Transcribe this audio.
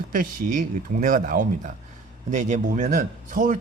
특별시 동네가 나옵니다. 근데 이제 보면은 서울.